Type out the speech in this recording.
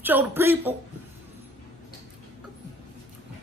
Show the people.